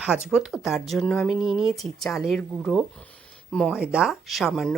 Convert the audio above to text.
ভাজবো তো তার জন্য আমি নিয়ে নিয়েছি চালের গুঁড়ো, ময়দা, সামান্য।